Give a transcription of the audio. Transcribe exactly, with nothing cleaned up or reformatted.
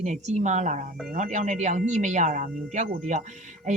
နဲ့ကြီးမားလာတာမျိုးနော်တယောက်နဲ့တယောက်ညှိမရတာမျိုးတယောက်ကိုတယောက်။